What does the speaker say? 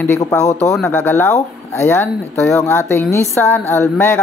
Hindi ko pa ho to nagagalaw. Ayan, ito yung ating Nissan Almera.